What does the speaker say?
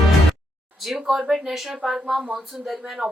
Jim Corbett national પાર્કમાં monsoon દરમિયાન.